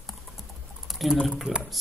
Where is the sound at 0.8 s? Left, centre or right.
Centre.